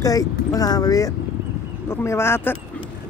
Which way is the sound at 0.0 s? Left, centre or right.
Left.